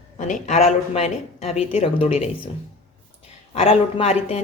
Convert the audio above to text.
અને આરા લોટમાં એને આવી રીતે રગદોળી લઈશું. આરા લોટમાં આ રીતે.